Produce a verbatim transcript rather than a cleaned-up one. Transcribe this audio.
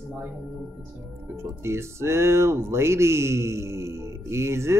My homeroom teacher. 그렇죠. This lady is.